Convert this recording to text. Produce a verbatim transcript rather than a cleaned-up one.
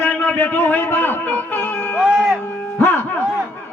લાઈનમાં બેઠો હોય બા. હા.